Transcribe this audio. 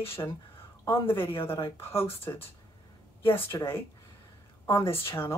On the video that I posted yesterday on this channel.